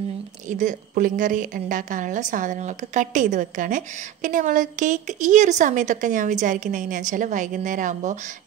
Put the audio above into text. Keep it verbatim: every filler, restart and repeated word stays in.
ഇത് പുളിങ്കറി ഉണ്ടാക്കാനുള്ള സാധനങ്ങളൊക്കെ കട്ട് ചെയ്ത് വെക്കുകയാണ്. പിന്നെ നമ്മൾ കേക്ക് ഈ ഒരു സമയത്തൊക്കെ ഞാൻ വിചാരിക്കുന്നത് എങ്ങനെയാണെന്ന് വെച്ചാൽ വൈകുന്നേരം ആകുമ്പോൾ.